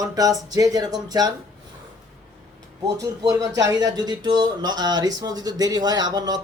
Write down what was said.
Contrast, যে যেরকম চান। প্রচুর পরিমাণ চাহিদা। যদি একটু রেসপন্স দিতে দেরি হয়, আবার নক।